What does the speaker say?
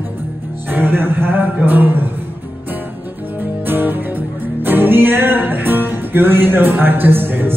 You now have your love. In the end, girl, you know I just can't.